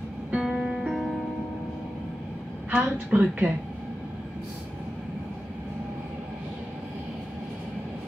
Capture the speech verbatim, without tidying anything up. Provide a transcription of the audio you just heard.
Hardbrücke.